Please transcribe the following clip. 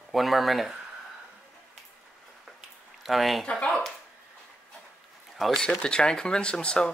One more minute. I mean, Tap out. Oh shit, to try and convince himself.